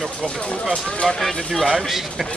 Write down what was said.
Nog voor op de koelkast te plakken in het nieuwe huis.